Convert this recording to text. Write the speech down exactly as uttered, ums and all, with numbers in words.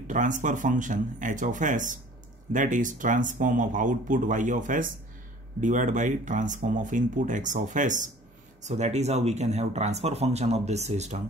Transfer function H of S, that is transform of output Y of S divided by transform of input X of S. So that is how we can have transfer function of this system.